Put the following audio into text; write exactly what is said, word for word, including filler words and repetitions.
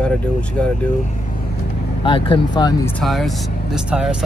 Gotta do what you gotta do. I couldn't find these tires, this tire.